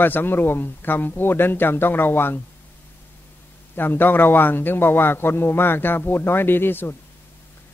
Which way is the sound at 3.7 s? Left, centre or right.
Left.